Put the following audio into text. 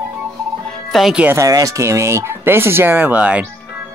Thank you for rescuing me. This is your reward.